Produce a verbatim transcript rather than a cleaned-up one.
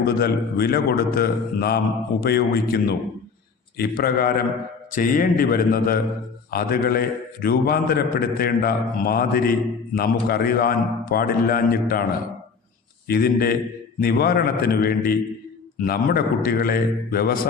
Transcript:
കൂടുതൽ വില കൊടുത്ത് നാം ഉപയോഗിക്കുന്നു. ഇപ്രകാരം ചെയ്യേണ്ടി വരുന്നത് അതുകളെ രൂപാന്തരപ്പെടുത്തേണ്ട മാതിരി നമുക്കറിയാൻ പാടില്ലാഞ്ഞിട്ടാണ്. ഇതിന്റെ നിവാരണത്തിനു വേണ്ടി നമ്മുടെ കുട്ടികളെ വ്യവസായ.